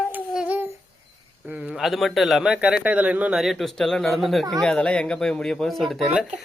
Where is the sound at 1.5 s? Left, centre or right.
Centre.